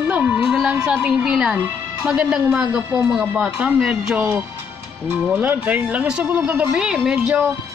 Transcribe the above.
Dito lang sa ating himpilan. Magandang umaga po, mga bata. Medyo wala, kay lakas na kagabi. Medyo